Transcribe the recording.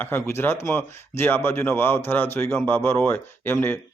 આખા ગુજરાતમાં જે આ બાજુના વાવ, થરાદ, સુઈગામ, બાબર હોય એમને.